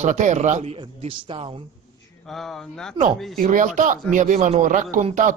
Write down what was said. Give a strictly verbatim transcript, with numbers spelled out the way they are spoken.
Terra? No, in realtà mi avevano raccontato.